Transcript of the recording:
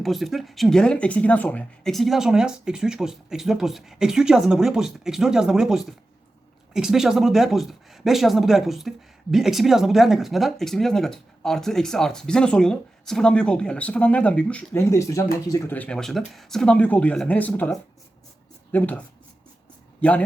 Pozitiftir. Şimdi gelelim eksi 2'den sonraya. Eksi 2'den sonra yaz. Eksi 3 pozitif. Eksi 4 pozitif. Eksi 3 yazdığında buraya pozitif. Eksi 4 yazdığında buraya pozitif. Eksi 5 yazdığında burada değer pozitif. 5 yazdığında bu değer pozitif. Eksi 1 yazdığında bu değer negatif. Neden? Eksi 1 yaz negatif. Artı, eksi, artı. Bize ne soruyordu? Sıfırdan büyük olduğu yerler. Sıfırdan nereden büyükmüş? Rengi değiştireceğim. Renk iyice kötüleşmeye başladı. Sıfırdan büyük olduğu yerler. Neresi bu taraf? Ve bu taraf. Yani